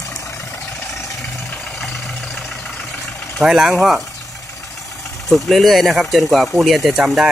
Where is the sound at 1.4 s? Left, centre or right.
Centre.